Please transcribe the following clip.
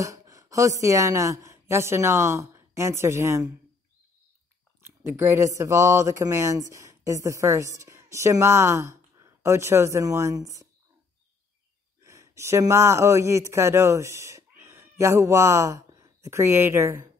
Hosianna Yashanal answered him. The greatest of all the commands is the first. Shema, O chosen ones. Shema, O Yit Kadosh. Yahuwah, the Creator.